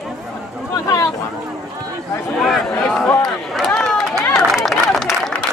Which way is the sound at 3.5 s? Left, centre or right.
Centre.